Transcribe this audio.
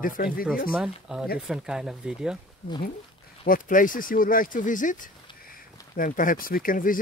Different videos? Improvement, different kind of video. What places you would like to visit? Then perhaps we can visit.